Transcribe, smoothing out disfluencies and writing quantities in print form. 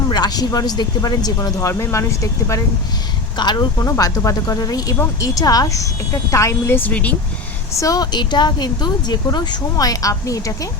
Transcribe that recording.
রাশির মানুষ দেখতে পারেন, যে কোনো ধর্মের মানুষ দেখতে পারেন, কারোর কোনো বাধ্যবাধকতা নেই। এবং এটা একটা timeless reading, so এটা কিন্তু যে কোনো সময় আপনি এটাকে